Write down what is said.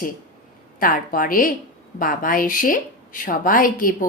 তারপরে বাবা এসে সবাইকে।